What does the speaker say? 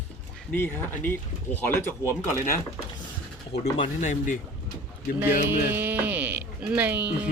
นี่ฮะ อันนี้โอ้โหขอเริ่มจากหัวมันก่อนเลยนะ โอ้โห ดูมันข้างในมันดิ เยิ้มๆเลย นี่